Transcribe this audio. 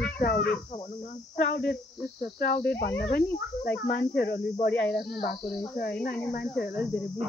Crowded छ भनौँ न, क्राउडेड, क्राउडेड भन्दा पनि लाइक मान्छेहरू अलिक बढी आइराख्नु भएको रहेछ होइन। अनि मान्छेहरूलाई धेरै।